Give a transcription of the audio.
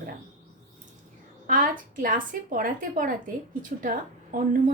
আজ ক্লাসে পড়াতে পড়াতে কিছুটা অন্যমনস্ক।